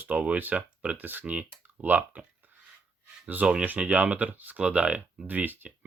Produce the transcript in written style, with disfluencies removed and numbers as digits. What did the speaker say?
Використовуються притискні лапки. Зовнішній діаметр складає 200.